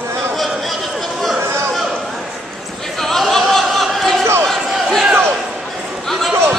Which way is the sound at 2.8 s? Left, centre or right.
Centre.